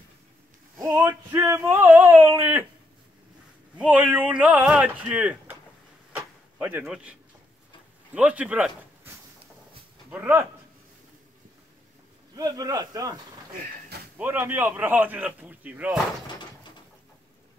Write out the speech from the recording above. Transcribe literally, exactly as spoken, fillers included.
Hoćemo li moju naći? Ajde, nosi. Nosi, brat. Brat. Sve brat, a? Moram ja brade da pustim, brat.